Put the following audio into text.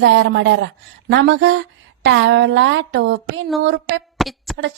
ತಯಾರು ಮಾಡ್ಯಾರ. ನಮಗ ಟ್ಯಾವೆಲ ಟೋಪಿ 100 ರೂಪಾಯಿ ಪಿಚ್ಚಡ.